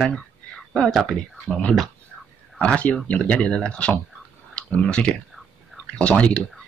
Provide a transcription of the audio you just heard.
Wah, capek deh, mau meledak. Alhasil yang terjadi adalah kosong. Maksudnya kayak kosong aja gitu.